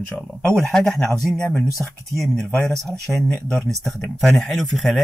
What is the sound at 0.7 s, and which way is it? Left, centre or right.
Speech, centre.